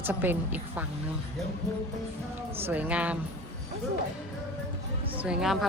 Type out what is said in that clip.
จะเป็นอีกฝั่งหนึ่ง สวยงาม สวยงามพระ